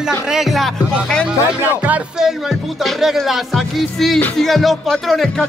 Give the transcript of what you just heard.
La regla, cogiendo. En la cárcel no hay putas reglas, aquí sí siguen los patrones.